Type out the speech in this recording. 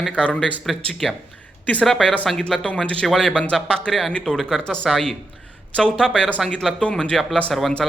आणि कारोंडे एक्सप्रेस चिक्या. तिसरा पायरा सांगितला तो म्हणजे शेवाळे बंचा पाखरे आणि तोडकरचा साई. चौथा पायरा सांगितला तो म्हणजे आपला सर्वांचा.